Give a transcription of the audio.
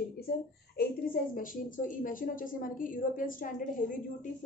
It's A3 size machine. So ఈ machine వచ్చేసి మనకి European standard heavy duty.